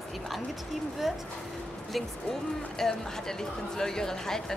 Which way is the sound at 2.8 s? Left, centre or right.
Centre.